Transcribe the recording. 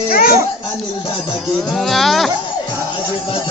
अनिल दादा के भवन आज।